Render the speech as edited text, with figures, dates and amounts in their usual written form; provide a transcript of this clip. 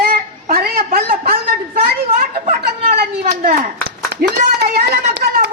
பறைய பல்ல 18 சாதி ஓட்டு போட்டதுனால நீ வந்த. இல்லாத ஏழை மக்கள்.